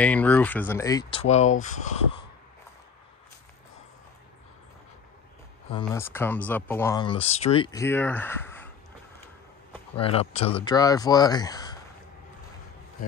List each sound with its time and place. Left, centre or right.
0.0 s speech: centre
5.7 s speech: centre
9.7 s speech: centre